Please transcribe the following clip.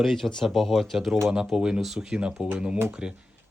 Горить оце багаття, дрова наполовину сухі, наполовину мокрі.